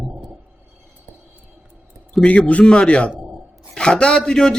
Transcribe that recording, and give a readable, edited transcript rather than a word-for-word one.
그럼 이게 무슨 말이야? 받아들여지.